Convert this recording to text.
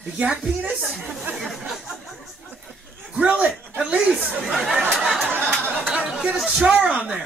A yak penis? Grill it, at least. Get a char on there.